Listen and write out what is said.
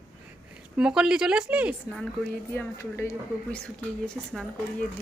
মকন নিয়ে চলে আসলি? স্নান করিয়ে দিয়ে আমার চুলটা এই যে পুরোপুরি শুকিয়ে গিয়েছে, স্নান করিয়ে।